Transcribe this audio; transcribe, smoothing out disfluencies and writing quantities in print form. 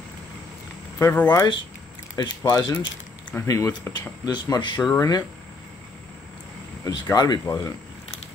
Flavor-wise, it's pleasant. I mean, with this much sugar in it, it's got to be pleasant.